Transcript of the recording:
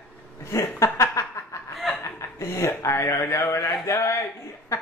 I don't know what I'm doing.